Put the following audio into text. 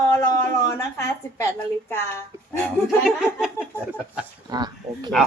รอรอนะคะ 18 นาฬิกา อ่ะโอเค